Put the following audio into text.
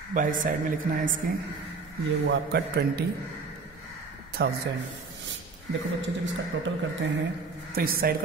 By side में लिखना है इसके, ये हुआ आपका 20,000। देखो बच्चों, जब इसका टोटल करते हैं तो इस साइड का।